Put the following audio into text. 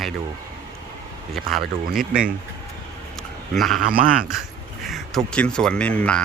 ให้ดู เดี๋ยวจะพาไปดูนิดนึง หนามาก ทุกชิ้นส่วนนี่หนา